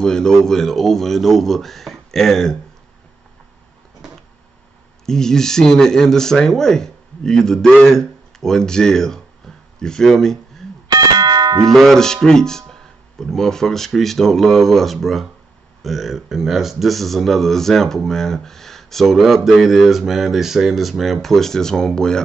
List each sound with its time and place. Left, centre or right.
0.0 s speech: centre
5.0 s speech: centre
10.9 s clang: right
11.6 s speech: centre